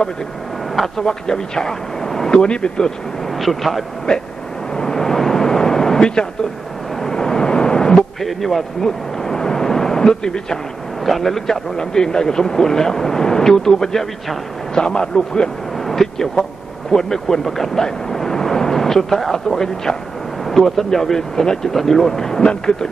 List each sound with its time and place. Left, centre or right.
0.9 s speech: left
2.5 s speech: left
3.3 s a man's voice: centre
4.1 s a man's voice: centre
4.7 s vehicle: centre
7.9 s a sound: centre
11.1 s a man's voice: centre; by 15.5 s left
15.8 s a man's voice: centre
18.1 s a sound: centre
20.4 s a man's voice: centre
22.4 s speech: left